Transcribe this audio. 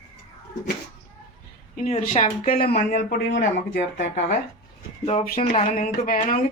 ഇനി ഒരു ശകലം മഞ്ഞൾപ്പൊടിയും കൂടെ നമുക്ക് ചേർത്തേക്കാവേ. ഇത് ഓപ്ഷനിലാണ്, നിങ്ങൾക്ക് വേണമെങ്കിൽ.